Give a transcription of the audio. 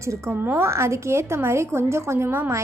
வச்சுருக்கோமோ அதுக்கு ஏற்ற மாதிரி கொஞ்சம் கொஞ்சமாக.